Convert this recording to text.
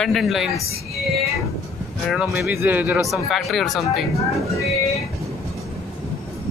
Abandoned lines. I don't know, maybe there was some factory or something.